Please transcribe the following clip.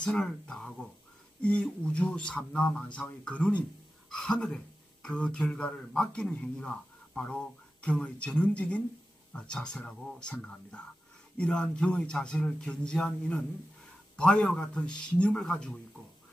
최선을 다하고 이 우주 삼라만상의 근원인 하늘에 그 결과를 맡기는 행위가 바로 경의 전형적인 자세라고 생각합니다. 이러한 경의 자세를 견지한 이는 바위와 같은 신념을 가지고 있고,